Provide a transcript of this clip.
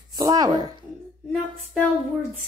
Flour. No, spell words.